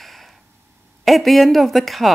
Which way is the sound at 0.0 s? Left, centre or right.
Centre.